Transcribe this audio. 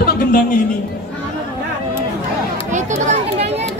Tukang gendangnya ini? Itu tukang kendangnya.